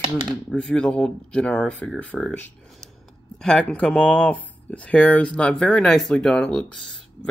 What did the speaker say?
Review the whole Jinara figure first. Hat can come off. His hair is not very nicely done. It looks